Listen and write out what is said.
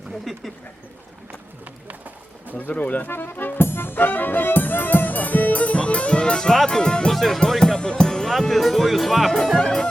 На здоровля. Свату, мусиш горько поцілувати свою сваху.